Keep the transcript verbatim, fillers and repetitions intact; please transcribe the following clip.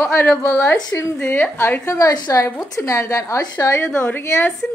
O arabalar şimdi arkadaşlar bu tünelden aşağıya doğru gelsin.